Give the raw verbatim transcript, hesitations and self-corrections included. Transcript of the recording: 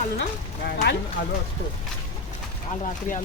आलो ना काल? आलो असतो. काल रात्री आलो.